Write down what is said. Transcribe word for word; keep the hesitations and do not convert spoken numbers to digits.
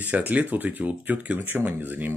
Лет вот эти вот тетки, ну чем они занимаются?